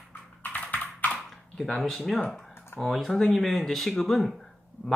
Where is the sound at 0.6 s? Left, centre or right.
Left.